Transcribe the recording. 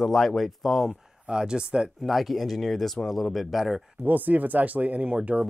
The lightweight foam, just that Nike engineered this one a little bit better. We'll see if it's actually any more durable.